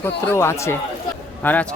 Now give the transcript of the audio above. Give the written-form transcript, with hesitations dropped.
পত্রও আছে। আর আজকে।